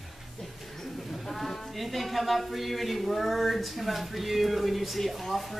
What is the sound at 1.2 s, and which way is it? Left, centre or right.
Speech, centre.